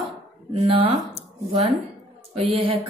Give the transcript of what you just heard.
न, वन, और ये है।